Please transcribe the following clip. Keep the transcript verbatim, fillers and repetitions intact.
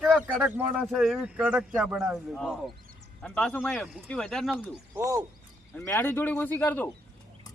કેવા કડક માણસ છે, એવી કડક ચા બનાવી દીધી. હા. અને પાછું મેં ભૂકી વધારે નાખજો ઓ. અને મેળી થોડી ઓછી કર દો.